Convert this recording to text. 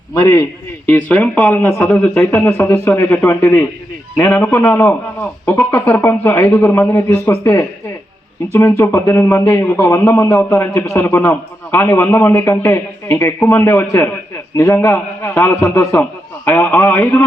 మరి ఈ స్వయం పాలన సదస్సు, చైతన్య సదస్సు అనేటటువంటిది నేను అనుకున్నాను, ఒక్కొక్క సర్పంచ్ 5 మందిని తీసుకొస్తే ఇంచుమించు 18 మంది, ఒక 100 మంది అవుతారని చెప్పేసి అనుకున్నాం. కానీ 100 మంది కంటే ఇంకా ఎక్కువ మందే వచ్చారు. నిజంగా చాలా సంతోషం. ఆ 5